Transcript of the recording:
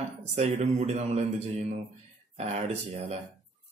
സൈഡും കൂടി നമ്മൾ എന്ത് ചെയ്യുന്നു? ആഡ് ചെയ്യുക, അല്ലെ?